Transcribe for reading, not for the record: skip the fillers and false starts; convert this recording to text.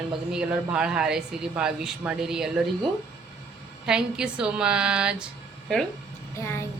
ನನ್ನ ಮಗನಿಗೆ ಎಲ್ಲರೂ ಭಾಳ ಹಾರೈಸಿರಿ, ಭಾಳ ವಿಶ್ ಮಾಡಿರಿ. ಎಲ್ಲರಿಗೂ thank you so much ಹೇಳು. Thank.